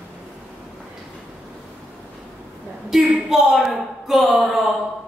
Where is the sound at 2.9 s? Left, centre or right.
Centre.